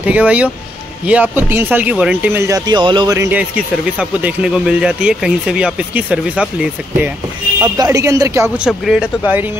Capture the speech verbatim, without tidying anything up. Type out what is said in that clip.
ठीक है भाइयों, ये आपको तीन साल की वारंटी मिल जाती है। ऑल ओवर इंडिया इसकी सर्विस आपको देखने को मिल जाती है, कहीं से भी आप इसकी सर्विस आप ले सकते हैं। अब गाड़ी के अंदर क्या कुछ अपग्रेड है, तो गाड़ी में।